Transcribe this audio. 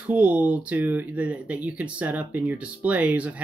Tool that you can set up in your displays of